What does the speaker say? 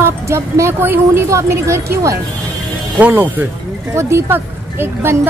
आप जब मैं कोई हूँ नहीं तो आप मेरे घर क्यों आए? कौन लोग थे? वो दीपक एक बंदा।